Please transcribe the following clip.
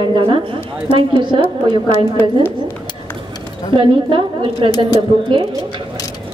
Telangana. Thank you, sir, for your kind presence. Pranita will present the bouquet.